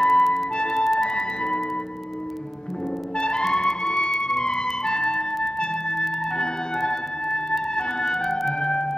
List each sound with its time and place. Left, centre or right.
0.0 s music: centre
1.1 s music: left
3.2 s music: left
8.2 s music: centre
8.5 s music: left